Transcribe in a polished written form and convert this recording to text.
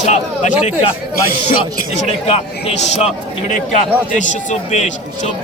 2200 টাকা, 2200, 2300 টাকা, 2300, 2300 টাকা, 2324।